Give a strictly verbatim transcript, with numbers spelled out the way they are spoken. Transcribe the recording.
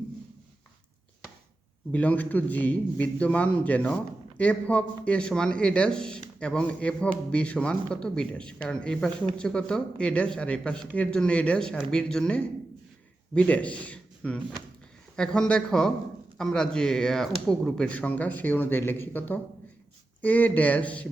belongs to G বিদ্যমান যেন F of এ সমান এ ড্যাশ এবং F of B সমান কত? B dash. কারণ এই পাশে হচ্ছে কত? এ ড্যাশ, আর এই পাশে এর জন্য এ ড্যাশ আর বির জন্যে বি ড্যাশ। হুম এখন দেখো, আমরা যে উপগ্রুপের সংজ্ঞা সেই অনুযায়ী লিখি কত? A dash.